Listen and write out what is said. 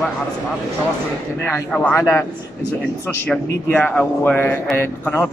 على صفحات التواصل الاجتماعي أو على ال social media أو القنوات.